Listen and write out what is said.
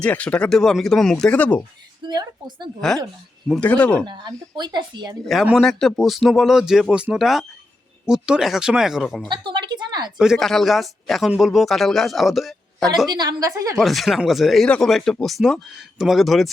যে 100 টাকা দেবো, আমি কি তোমার মুখ দেখে দেবো? তুমি আবার প্রশ্ন ধরো না। মুখ দেখে দেবো? না, আমি তো কইতাছি, আমি তো এমন একটা প্রশ্ন বলো যে প্রশ্নটা উত্তর এক এক সময় এক রকম হবে। তা তোমার কি জানা আছে? ওই যে কাঁঠাল গাছ, এখন বলবো কাঁঠাল গাছ, আবার পরের দিন আম গাছে যাবে। পরের দিন আম গাছ, এইরকম একটা প্রশ্ন তোমাকে ধরেছি।